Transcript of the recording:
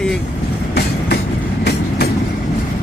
อีก